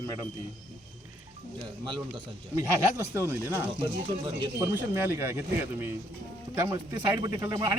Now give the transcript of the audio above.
Madam ती? मालवण कसालच्या. मी ह्याच रस्त्यावर नेली ना, परमिशन मिळाली काय, घेतली काय तुम्ही? त्यामुळे ते साईड पट्टी खाल्ल्यामुळे. आणि.